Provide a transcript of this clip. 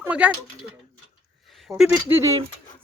Korkma gel. Bip bip dedim.